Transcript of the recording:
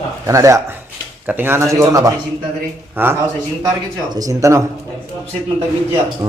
Kana dia. Katinganan siguro na ba? 60 diri. Ha? Ah, 60 gyud siya. 60 no. Offset man tag media.